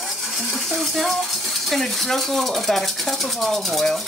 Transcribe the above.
And so now I'm just going to drizzle about a cup of olive oil.